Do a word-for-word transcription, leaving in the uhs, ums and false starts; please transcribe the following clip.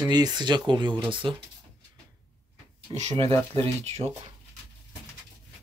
İyi sıcak oluyor burası. Üşüme dertleri hiç yok.